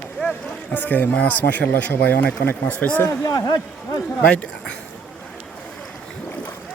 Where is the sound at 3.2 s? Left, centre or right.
Left.